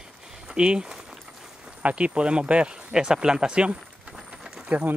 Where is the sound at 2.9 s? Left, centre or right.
Centre.